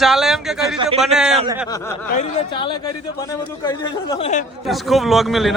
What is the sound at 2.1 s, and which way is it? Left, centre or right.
Speech, centre.